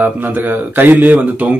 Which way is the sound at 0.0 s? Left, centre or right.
Right.